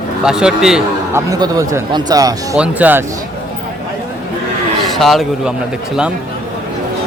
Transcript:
62। আপনি কত বলছেন? 50। 50। ষাড় গরু আমরা দেখছিলাম।